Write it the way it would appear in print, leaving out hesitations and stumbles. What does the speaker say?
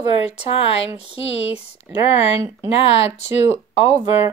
Over time, he's learned not to over.